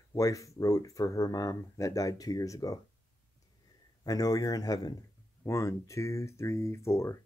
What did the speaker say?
Wife wrote for her mom that died 2 years ago. I know you're in heaven. 1, 2, 3, 4.